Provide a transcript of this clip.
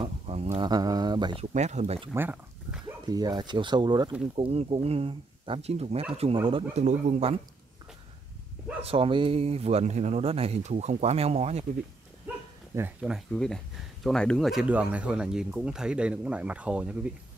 Khoảng 70 m, hơn 70 m ạ. Thì chiều sâu lô đất cũng 80-90 m, nói chung là lô đất cũng tương đối vuông vắn. So với vườn thì lô đất này hình thù không quá méo mó nha quý vị. Đây này, chỗ này quý vị này, chỗ này đứng ở trên đường này thôi là nhìn cũng thấy đây là cũng lại mặt hồ nha quý vị.